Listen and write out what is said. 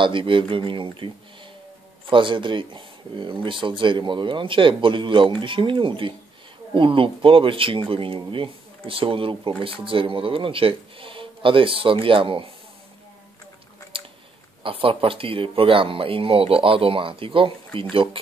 Per 2 minuti. Fase 3, ho messo 0 in modo che non c'è, bollitura 11 minuti, un luppolo per 5 minuti, il secondo luppolo ho messo 0 in modo che non c'è. Adesso andiamo a far partire il programma in modo automatico, quindi ok.